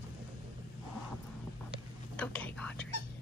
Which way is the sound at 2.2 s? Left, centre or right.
Centre.